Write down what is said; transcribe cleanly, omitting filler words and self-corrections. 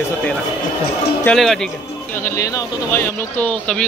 613। अच्छा चलेगा, ठीक है। अगर लेना होता तो भाई हम लोग तो कभी।